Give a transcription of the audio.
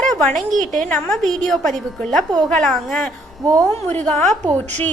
வணங்கிட்டு நம்ம வீடியோ பதிவுக்குள்ள போகலாங்க. ஓம் முருகா போற்றி.